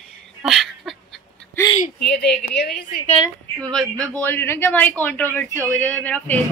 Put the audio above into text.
ये देख रही है मेरी शक्ल। मैं बोल रही हूँ ना कि हमारी कंट्रोवर्सी हो गई थी, मेरा फेस।